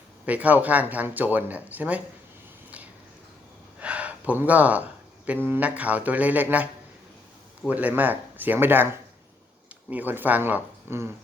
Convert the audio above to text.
ไปเข้าข้างทางโจรน่ะใช่ไหม ผมก็เป็นนักข่าวตัวเล็กๆนะ พูดอะไรมากเสียงไม่ดัง มีคนฟังหรอก